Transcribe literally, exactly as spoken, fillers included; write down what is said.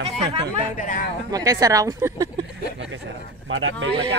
Mà cái xà rông. Mà cái xà rông. Mà đặc biệt là cái.